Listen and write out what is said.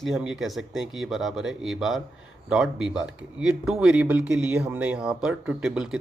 इसलिए हम ये कह सकते हैं कि ये बराबर है a bar dot b bar के। ये टू वेरिएबल के लिए हमने यहाँ पर ट्रुथ टेबल के।